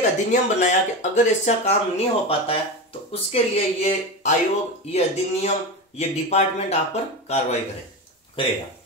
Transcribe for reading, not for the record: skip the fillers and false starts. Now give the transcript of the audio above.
अधिनियम बनाया कि अगर ऐसा काम नहीं हो पाता है तो उसके लिए ये आयोग, ये अधिनियम, ये डिपार्टमेंट आप पर कार्रवाई करेगा।